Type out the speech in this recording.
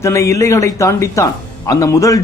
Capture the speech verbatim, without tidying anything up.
இத்தனை எல்லைகளை தாண்டித்தான் அந்த முதல்.